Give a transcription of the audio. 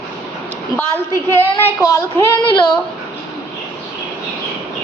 বালতি খেয়ে নেয়, কল খেয়ে নিল।